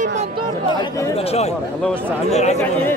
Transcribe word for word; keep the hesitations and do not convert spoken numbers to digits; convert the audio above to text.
الله يوسع عليك.